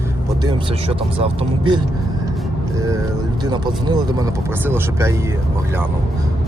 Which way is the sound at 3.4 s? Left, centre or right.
Centre.